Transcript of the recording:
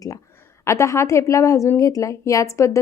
आता हा थेपला भाजून घेतला. याच पद्धतीने.